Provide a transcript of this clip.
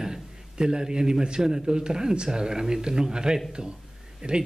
Della rianimazione ad oltranza veramente non ha retto. E lei